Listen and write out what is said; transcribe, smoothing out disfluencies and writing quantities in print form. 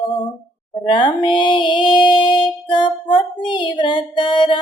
રામે એક પત્ની વ્રત.